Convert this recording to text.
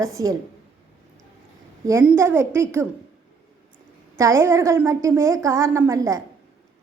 அரசியல். எந்த வெற்றிக்கும் தலைவர்கள் மட்டுமே காரணமல்ல.